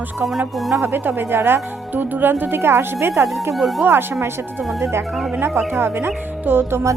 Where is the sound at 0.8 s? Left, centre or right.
Right.